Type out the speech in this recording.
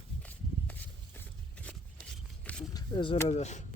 Ezara.